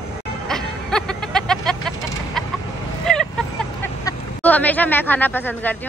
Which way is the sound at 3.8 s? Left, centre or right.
Centre.